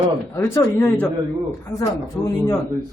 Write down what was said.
아, 그렇죠. 인연이죠. 인연이고 항상 좋은 인연.